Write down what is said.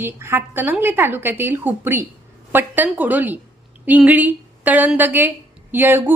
हातकणंगले तालुक्यातील हुपरी, पट्टण कोडोली, इंगळी, तळंदगे, यळगुड.